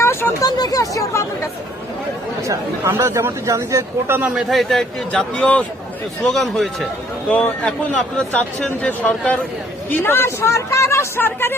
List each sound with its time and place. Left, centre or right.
0.0 s a sound: left
0.4 s speech: left
2.5 s speech: right
4.4 s a man's voice: centre
5.4 s speech: centre
6.3 s a man's voice: centre
7.3 s speech: centre
9.0 s speech: centre
9.9 s speech: left